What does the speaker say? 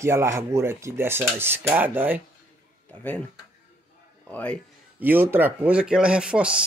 Aqui a largura aqui dessa escada, olha. Tá vendo? Olha. E outra coisa que ela é reforçada.